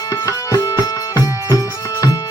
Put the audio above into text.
(no speech)